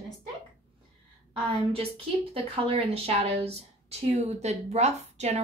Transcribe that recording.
Just keep the color and the shadows to the rough general.